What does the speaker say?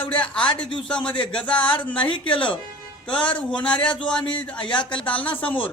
एवढ्या 8 दिवसामध्ये गजाआड नाही केलं तर होणाऱ्या जो आम्ही या दालनासमोर.